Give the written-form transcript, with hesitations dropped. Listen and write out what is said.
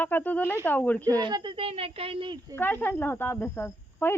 का तुझं लयच अवघड खेळ आहे. ध्यानातच आहे ना काय लिहायचंय. काय सांगितलं होता अभ्यासात?